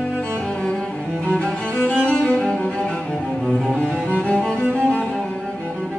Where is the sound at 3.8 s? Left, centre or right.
Left.